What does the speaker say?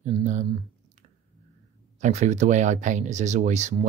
And thankfully, with the way I paint, is there's always some